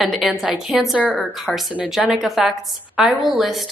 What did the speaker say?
and anti-cancer or carcinogenic effects. I will list